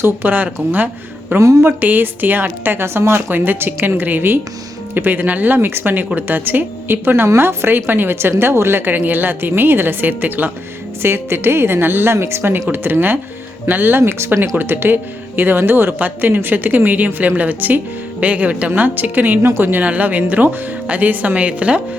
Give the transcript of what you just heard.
சூப்பராக இருக்குங்க. ரொம்ப டேஸ்டியாக அட்டகாசமாக இருக்கும் இந்த சிக்கன் கிரேவி. இப்போ இது நல்லா மிக்ஸ் பண்ணி கொடுத்தாச்சு. இப்போ நம்ம ஃப்ரை பண்ணி வச்சுருந்த உருளைக்கிழங்கு எல்லாத்தையுமே இதில் சேர்த்துக்கலாம். சேர்த்துட்டு இதை நல்லா மிக்ஸ் பண்ணி கொடுத்துருங்க. நல்லா மிக்ஸ் பண்ணி கொடுத்துட்டு இதை வந்து ஒரு 10 நிமிஷத்துக்கு மீடியம் ஃப்ளேமில் வச்சு வேக விட்டோம்னா சிக்கன் இன்னும் கொஞ்சம் நல்லா வெந்துடும். அதே சமயத்தில்